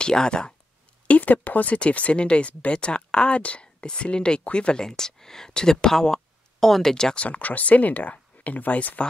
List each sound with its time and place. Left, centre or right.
0.0 s speech: centre
1.0 s speech: left
1.7 s speech: left
4.8 s speech: centre
7.2 s speech: left